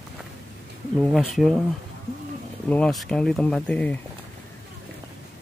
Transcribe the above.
Luas ya, luas sekali tempatnya.